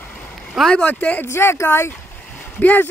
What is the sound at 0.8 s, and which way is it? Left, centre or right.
Speech, left.